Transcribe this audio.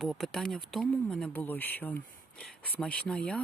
Бо питання в тому в мене було, що смачна.